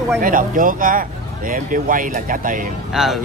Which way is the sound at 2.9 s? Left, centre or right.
Centre.